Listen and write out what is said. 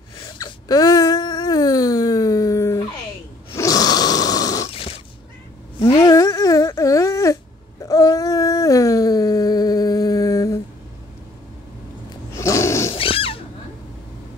Hey.